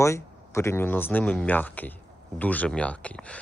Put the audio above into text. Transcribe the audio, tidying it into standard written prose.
Той порівняно з ними м'який, дуже м'який.